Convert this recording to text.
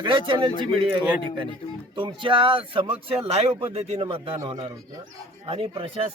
सगळ्या चॅनलची मीडिया या ठिकाणी तुमच्या समक्ष लाईव्ह पद्धतीनं मतदान होणार होतं आणि प्रशासन.